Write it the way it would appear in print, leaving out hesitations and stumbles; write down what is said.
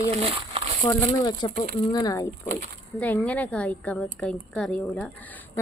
ഒന്ന് കൊണ്ടുവന്ന് വെച്ചപ്പോൾ ഇങ്ങനെ ആയിപ്പോയി. ഇതെങ്ങനെ കായ്ക്കാൻ വെക്കാൻ എനിക്കറിയൂല.